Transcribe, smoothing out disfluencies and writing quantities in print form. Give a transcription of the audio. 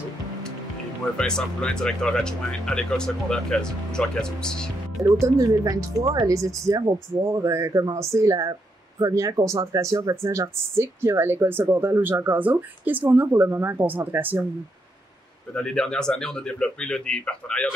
Et moi, Vincent Poulain, directeur adjoint à l'école secondaire Louis-Jacques Casault aussi. À l'automne 2023, les étudiants vont pouvoir commencer la première concentration en patinage artistique à l'école secondaire Louis-Jean Casault. Qu'est-ce qu'on a pour le moment en concentration? Dans les dernières années, on a développé là, des partenariats.